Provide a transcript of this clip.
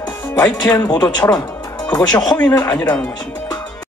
YTN 보도처럼 그것이 허위는 아니라는 것입니다.